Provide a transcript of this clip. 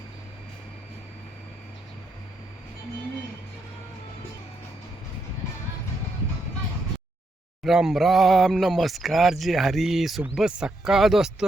राम राम, नमस्कार जी हरी, शुभ सकाळ दोस्त.